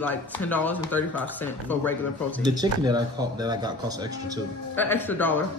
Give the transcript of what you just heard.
Like $10.35 for regular protein. The chicken that I got cost extra too. An extra dollar.